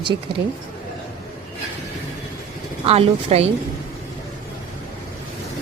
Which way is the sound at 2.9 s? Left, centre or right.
Right.